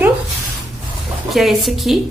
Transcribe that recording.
Que é esse aqui.